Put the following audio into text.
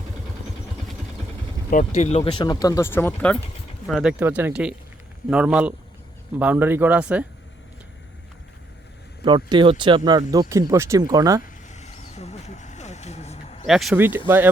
প্লটটির location অত্যন্ত চমৎকার। আপনারা দেখতে পাচ্ছেন একটি নর্মাল বাউন্ডারি করা আছে। প্লটটি হচ্ছে আপনার দক্ষিণ পশ্চিম কর্নার, 100 ফিট বা।